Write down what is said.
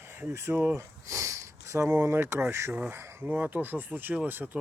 І всього самого найкращого. Ну а то, що случилося, то.